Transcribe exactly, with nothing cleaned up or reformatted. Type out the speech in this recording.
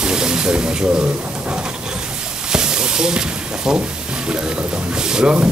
El comisario mayor Rojo, de la departamento de Colón.